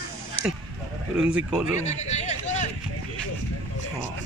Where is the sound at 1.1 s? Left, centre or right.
Centre.